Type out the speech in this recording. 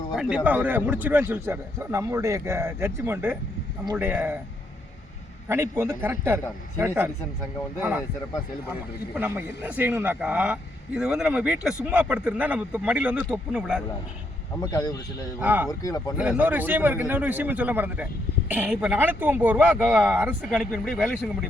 கண்டிப்பாக அவர் முடிச்சிருவேன்னு சொல்லிச்சாரு. ஸோ நம்மளுடைய ஜட்ஜ்மெண்ட்டு, நம்மளுடைய கணிப்பு வந்து கரெக்டாக இருக்கு. கரெக்டாக சீனியர் சிட்டிசன் சங்கம் வந்து சிறப்பாக செயல்பட்டு இருக்கு. இப்போ நம்ம என்ன செய்யணும்னாக்கா, இது வந்து நம்ம வீட்டில் சும்மா படுத்திருந்தா நம்ம மடியில் வந்து தொப்புன்னு விழாது. நமக்கு அது ஒரு சில ஒர்க்குகளை பண்ண. இல்லை, இன்னொரு விஷயம் இருக்குது. இன்னொரு விஷயமும் சொல்ல மறந்துட்டேன். இப்போ 409 ரூபா அரசு கணிப்பின்படி, வேல்யூஷன் கமிட்டி.